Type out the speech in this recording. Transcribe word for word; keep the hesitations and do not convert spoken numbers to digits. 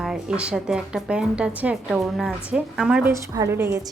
আর এর সাথে একটা প্যান্ট আছে, একটা ওড়না আছে। আমার বেশ ভালো লেগেছে।